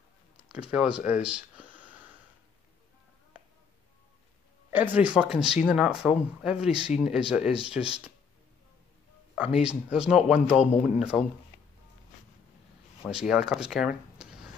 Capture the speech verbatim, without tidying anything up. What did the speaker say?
Goodfellas is every fucking scene in that film. Every scene is is just amazing. There's not one dull moment in the film. Want to see helicopters, Cameron?